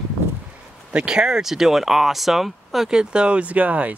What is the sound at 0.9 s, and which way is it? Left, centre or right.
Speech, centre.